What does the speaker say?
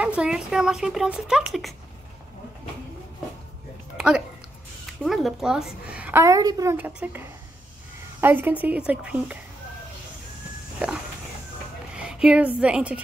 So you're just gonna watch me put on some chapsticks. Okay, here's my lip gloss. I already put on chapstick. As you can see, it's like pink. So here's the anti.